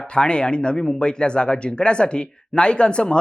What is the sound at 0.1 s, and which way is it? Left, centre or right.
Speech, left.